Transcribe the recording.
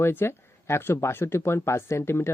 হয়েছে 162.5 সেন্টিমিটার।